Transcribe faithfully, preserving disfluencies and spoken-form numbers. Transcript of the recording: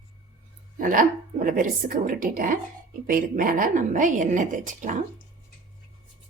நல்லா இவ்வளோ பெருசுக்கு உருட்டிட்டேன். இப்போ இதுக்கு மேலே நம்ம எண்ணெய் தேய்ச்சிக்கலாம்.